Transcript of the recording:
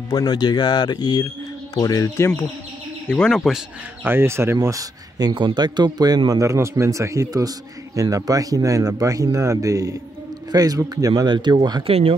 Bueno, llegar, ir por el tiempo. Y bueno, pues ahí estaremos en contacto. Pueden mandarnos mensajitos en la página de Facebook llamada El Tío Oaxaqueño.